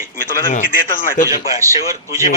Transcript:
मी तुला धमकी देतच नाही. तुझ्या भाषेवर तुझी.